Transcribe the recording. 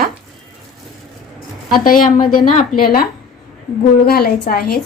आता यामध्ये ना आपल्याला गूळ घालायचा आहे.